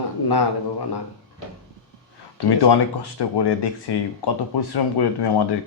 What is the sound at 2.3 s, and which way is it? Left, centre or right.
Speech, left.